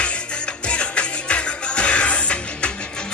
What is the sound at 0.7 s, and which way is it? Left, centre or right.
Music, left.